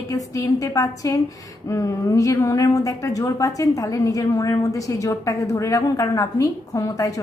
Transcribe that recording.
স্ট্রেংথে পাচ্ছেন, নিজের মনের মধ্যে একটা জোর পাচ্ছেন, তাহলে নিজের মনের মধ্যে সেই জোরটাকে ধরে রাখুন, কারণ আপনি ক্ষমতায় চলে।